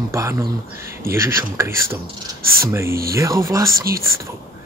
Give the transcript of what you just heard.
Pánom Ježišom Kristom. Sme jeho vlastníctvo.